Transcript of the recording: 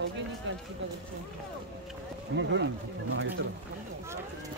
여기니까 진짜 좋고. 정말 그건 볼만하겠더라.